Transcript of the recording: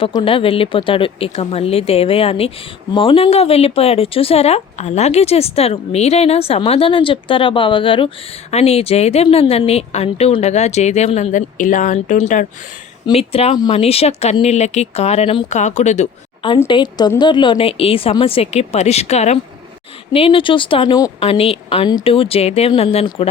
చెప్పకుండా వెళ్ళిపోతాడు. ఇక మళ్ళీ దేవయాని మౌనంగా వెళ్ళిపోయాడు. చూసారా, అలాగే చేస్తారు, మీరైనా సమాధానం చెప్తారా బావగారు అని జయదేవ్ నందన్ని అంటూ ఉండగా జయదేవ్ నందన్ ఇలా అంటుంటాడు, మిత్ర, మనీష కన్నీళ్ళకి కారణం కాకూడదు, అంటే తొందరలోనే ఈ సమస్యకి పరిష్కారం నేను చూస్తాను అని అంటూ జయదేవ్ నందన్ కూడా.